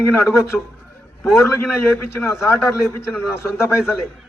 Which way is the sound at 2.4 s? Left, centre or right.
Left.